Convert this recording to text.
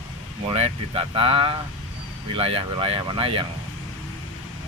Mulai ditata wilayah-wilayah mana yang